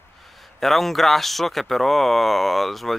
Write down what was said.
Era un grasso che però svolgeva.